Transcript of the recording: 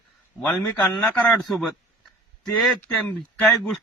वाल्मिक अण्णा कराड सोबत ते काय गोष्टी.